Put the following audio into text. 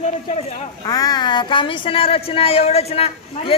Commissioner వచ్చినా ఎవడొచ్చినా.